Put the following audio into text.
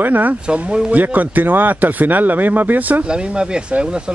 Buena. Son muy buenas. ¿Y es continuada hasta el final la misma pieza? La misma pieza, es una sola.